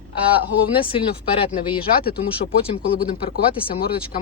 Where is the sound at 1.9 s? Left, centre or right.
Left.